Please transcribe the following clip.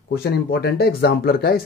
Question important है, exemplar का है।